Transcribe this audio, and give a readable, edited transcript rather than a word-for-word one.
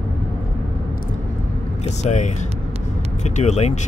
Guess I could do a lane change.